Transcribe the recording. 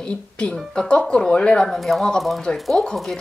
입힌, 그러니까 거꾸로 원래라면 영화가 먼저 있고 거기에.